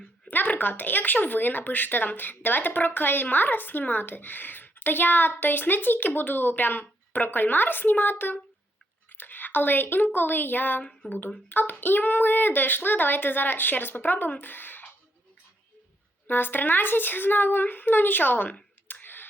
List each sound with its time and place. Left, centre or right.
0.3 s speech: left
16.2 s speech: left
18.9 s a sound: left